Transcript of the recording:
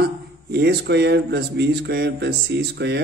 A square plus B square plus C square.